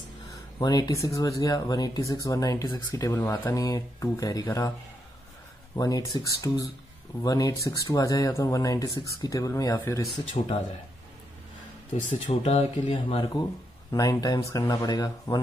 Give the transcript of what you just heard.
186 बच गया। 186 196 की टेबल में आता नहीं है, 2 कैरी करा। 1862 1862 आ जाए या तो 196 की टेबल में, या फिर इससे छोटा आ जाए। तो इससे छोटा के लिए हमारे को 9 टाइम्स करना पड़ेगा।